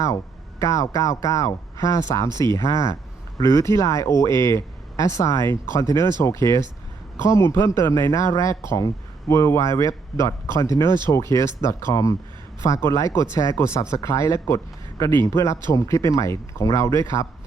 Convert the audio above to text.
9 999 5345 หรือที่ Line OA @ContainerShowcase ข้อมูลเพิ่มเติมในหน้าแรกของ www.containershowcase.com ฝากกดไลค์ กดแชร์ กด Subscribe และกดกระดิ่งเพื่อรับชมคลิปใหม่ๆของเราด้วยครับ